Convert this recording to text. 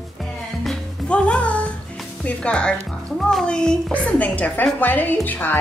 And voila! We've got our guacamole. Something different. Why don't you try